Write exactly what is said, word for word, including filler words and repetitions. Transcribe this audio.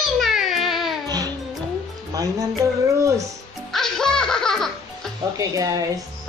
Mainan. Mainan terus. Oke guys.